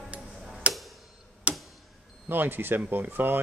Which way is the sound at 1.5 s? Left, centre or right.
Right.